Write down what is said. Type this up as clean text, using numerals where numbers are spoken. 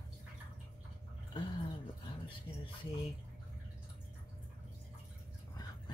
I was gonna see.